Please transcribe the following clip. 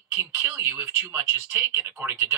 Can kill you if too much is taken, according to